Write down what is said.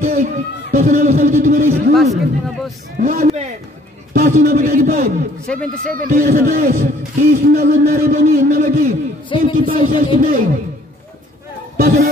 Pass to number 72, tumira is good. Basket mga boss. 1. Pass to number 35. 77. Tumira sa tres. Is no good na rebound ni number 3. 55 seconds to play. Pass to